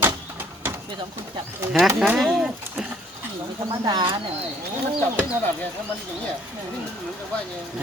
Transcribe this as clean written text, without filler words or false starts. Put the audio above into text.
ไปสองคนจับเอง ไม่ธรรมดาเนี่ย นี่มันจับไม่ถนัดไงถ้ามันอย่างเงี้ยนี่มันเหมือนกับว่าไง